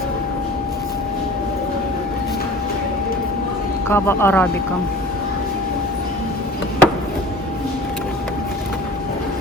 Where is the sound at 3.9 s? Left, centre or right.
Centre.